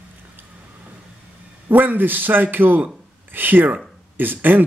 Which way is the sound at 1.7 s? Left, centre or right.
Right.